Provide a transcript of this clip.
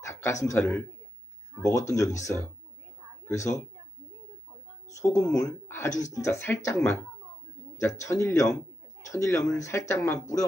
닭가슴살을 먹었던 적이 있어요. 그래서 소금물 아주 진짜 살짝만, 진짜 천일염을 살짝만 뿌려.